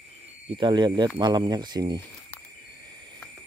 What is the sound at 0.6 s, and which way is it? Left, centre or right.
Speech, right.